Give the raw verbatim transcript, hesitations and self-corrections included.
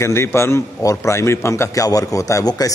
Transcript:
Secondary pump और primary pump का क्या वर्क होता है, वो कैसे।